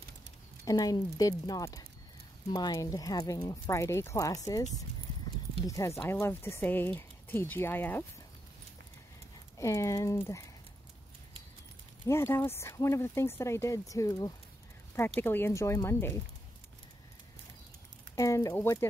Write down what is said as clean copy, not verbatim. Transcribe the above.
And I did not mind having Friday classes because I love to say TGIF. And yeah, that was one of the things that I did to practically enjoy Monday. And what did